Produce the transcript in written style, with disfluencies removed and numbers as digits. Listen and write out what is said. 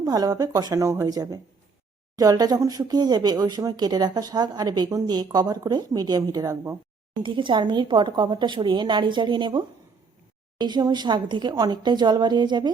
ভালোভাবে কষানোও হয়ে যাবে। জলটা যখন শুকিয়ে যাবে ওই সময় কেটে রাখা শাক আর বেগুন দিয়ে কভার করে মিডিয়াম হিটে রাখবো। 3 থেকে 4 মিনিট পর কভারটা সরিয়ে নাড়িয়ে চাড়িয়ে নেব। এই সময় শাক থেকে অনেকটাই জল বাড়িয়ে যাবে।